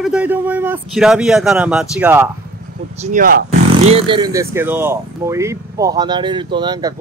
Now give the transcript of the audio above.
べたいと思います。きらびやかな街がこっちには見えてるんですけど、もう一歩離れるとなんかこ